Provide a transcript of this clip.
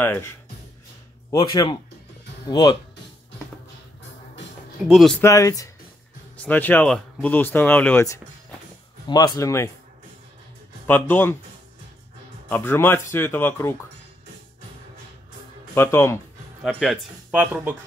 В общем, вот. Буду ставить. Сначала буду устанавливать масляный поддон. Обжимать все это вокруг. Потом опять патрубок.